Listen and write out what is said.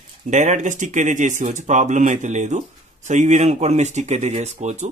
Direct గా stick అయితే చేసేయచ్చు, ప్రాబ్లం అయితే లేదు. సో ఈ విధంగా కూడా మీరు స్టిక్ అయితే చేసుకోవచ్చు.